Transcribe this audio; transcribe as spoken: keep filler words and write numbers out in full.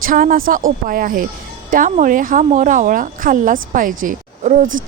छान असा उपाय आहे. त्यामुळे हा मोरावळा खाल्लाच पाहिजे. रोज.